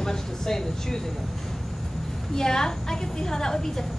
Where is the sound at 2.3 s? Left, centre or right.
Left.